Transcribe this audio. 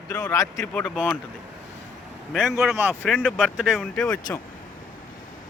రాత్రిపూట బాగుంటుంది. మేము కూడా మా ఫ్రెండ్ బర్త్డే ఉంటే వచ్చాం.